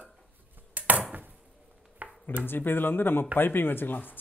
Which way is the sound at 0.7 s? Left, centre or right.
Right.